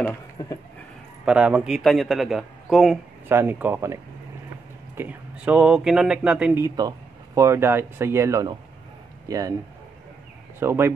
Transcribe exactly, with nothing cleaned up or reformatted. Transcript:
No? Para makita nyo talaga kung saan i-connect. Okay. So, kinonect natin dito for the sa yellow, no. Yan. So, may